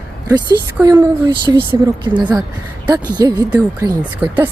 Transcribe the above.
Російською мовою ще 8 років назад, так і є відео українською. Те.